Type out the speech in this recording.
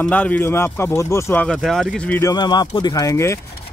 शानदार वीडियो में आपका बहुत बहुत स्वागत है। आज की इस वीडियो में हम आपको दिखाएंगे।